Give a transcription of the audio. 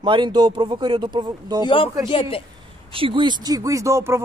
Marin două provocări, eu două provocări și Guis două provocări.